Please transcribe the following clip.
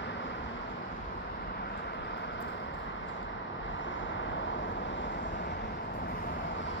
(no speech)